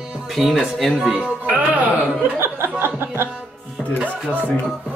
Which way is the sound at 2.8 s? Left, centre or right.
Right.